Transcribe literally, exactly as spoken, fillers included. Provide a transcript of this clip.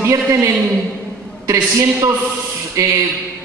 Convierten en trescientos eh,